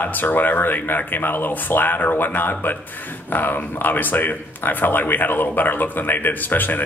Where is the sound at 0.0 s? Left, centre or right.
Left.